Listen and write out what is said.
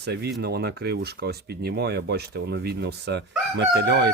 Все вільно, вона кривушка ось піднімає, бачите, воно вільно все метеляється.